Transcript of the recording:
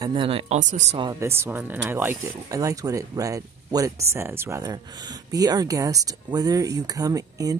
And then I also saw this one, and I liked it. I liked what it read, what it says, rather. Be our guest, whether you come in.